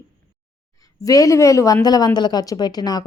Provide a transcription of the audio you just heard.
వేలు వేలు వందల వందలు ఖర్చు పెట్టి నాకు.